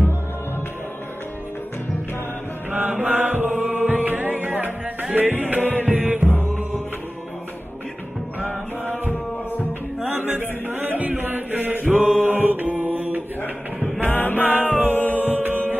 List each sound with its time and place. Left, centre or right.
2.7 s mantra: right
3.5 s music: right
10.0 s chant: right
11.8 s chant: right
12.3 s mantra: right
13.9 s music: left
15.4 s music: right